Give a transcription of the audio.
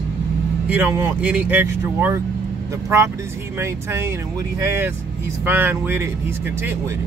He don't want any extra work. The properties he maintains and what he has, he's fine with it and he's content with it.